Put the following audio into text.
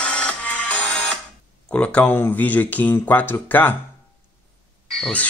Colocar um vídeo aqui em 4K para vocês.